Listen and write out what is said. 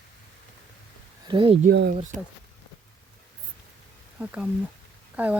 રહી ગયો હવે વરસાદ આ કામનો કાંઈ.